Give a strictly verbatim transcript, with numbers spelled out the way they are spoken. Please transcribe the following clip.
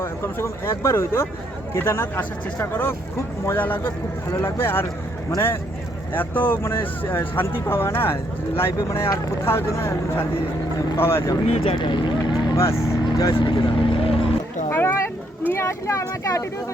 কমসে কম একবার হয়তো কেদারনাথ আসার চেষ্টা করো, খুব মজা লাগবে, খুব ভালো লাগবে। আর মানে এত মানে শান্তি পাওয়া না লাইফে, মানে আর কোথাও যেন এরকম শান্তি পাওয়া যাবে না। বাস, জয় শ্রী কেদারনাথ। আর নিয়ে আসলে আমাকে।